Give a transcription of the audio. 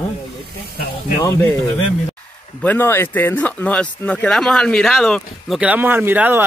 No, hombre. Bueno, nos quedamos al mirado, nos quedamos al mirado.